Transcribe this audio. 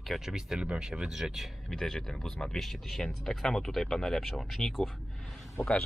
Takie oczywiste, lubią się wydrzeć. Widać, że ten wóz ma 200 tysięcy. Tak samo tutaj panele przełączników. Pokażę.